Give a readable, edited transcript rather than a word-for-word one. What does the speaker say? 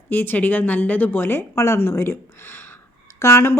ഈ ചെടികൾ നല്ലതുപോലെ വളർന്നു വരും. കാണുമ്പോൾ.